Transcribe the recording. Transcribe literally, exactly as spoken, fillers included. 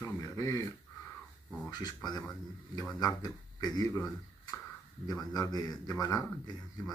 Lo miraré, o si es para demandar, de pedir, demandar de demanar, de,